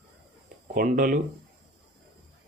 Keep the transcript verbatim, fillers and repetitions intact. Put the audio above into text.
కొండలు.